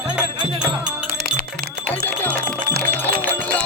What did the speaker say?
கை தட்டு.